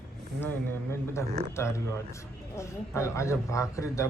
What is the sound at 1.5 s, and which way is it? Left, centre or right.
A man's voice, centre.